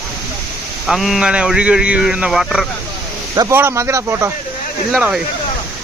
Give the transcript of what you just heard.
അങ്ങനെ ഒഴുകി ഒഴുകി വീഴുന്ന വാട്ടർ. പോടാ മതിടാ ഫോട്ടോ. ഇല്ലടാ വൈ.